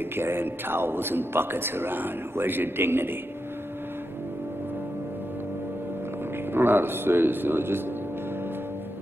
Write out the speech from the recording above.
Carrying towels and buckets around. Where's your dignity? I don't know how to say this, just.